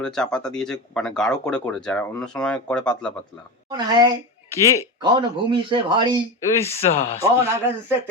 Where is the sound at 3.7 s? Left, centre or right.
Centre.